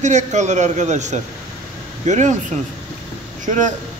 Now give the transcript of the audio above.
Direkt kalır arkadaşlar. Görüyor musunuz? Şöyle.